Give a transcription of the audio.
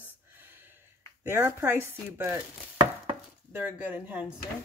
They are pricey, but they're a good enhancer.